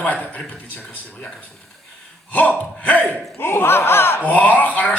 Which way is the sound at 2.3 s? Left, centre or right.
Left.